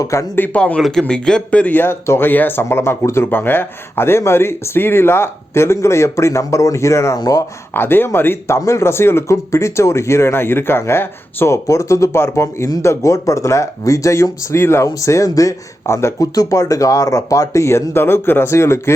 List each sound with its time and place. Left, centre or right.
0.0 s speech: left
0.3 s a man's voice: left
0.8 s speech: centre; by 7.2 s left
7.2 s speech: left
7.7 s speech: left
8.5 s speech: left
11.5 s speech: left
16.2 s speech: left